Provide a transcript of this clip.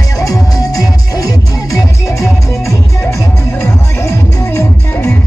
देखी के berry berry.